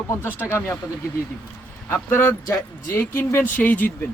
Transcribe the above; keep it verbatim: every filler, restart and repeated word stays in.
পঞ্চাশ টাকা আমি আপনাদেরকে দিয়ে দিব। আপনারা যে কিনবেন সেই জিতবেন।